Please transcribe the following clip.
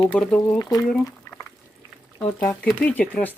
Бордового кольору. Отак, кипить якраз.